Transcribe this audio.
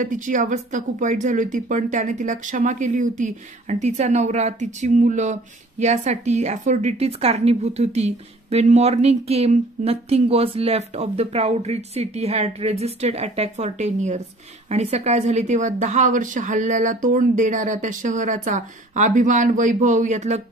तिची अवस्था खूप वाईट झाली होती, पण त्याने तिला क्षमा केली होती आणि तिचा नवरा, तिची मुलं यासाठी ॲफ्रोडिटीच कारणीभूत होती. When morning came, nothing was left of the proud rich city had resisted attack for 10 years. आणि सकाळ झाली तेव्हा 10 वर्ष हल्ल्याला तोंड देणाऱ्या त्या शहराचा अभिमान, वैभव यातलं.